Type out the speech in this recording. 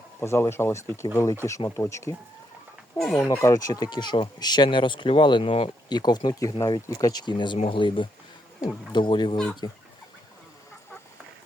Позалишались такі великі шматочки. Ну, умовно кажучи, такі, що ще не розклювали, але і ковтнуть їх навіть і качки не змогли би. Ну, доволі великі.